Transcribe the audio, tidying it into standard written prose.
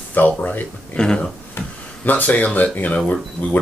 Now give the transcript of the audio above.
felt right, you know. Not saying that, you know, we would.